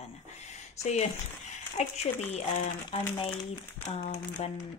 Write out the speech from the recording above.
So yun, actually, I made